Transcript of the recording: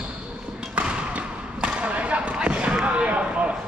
来一下，哎呀！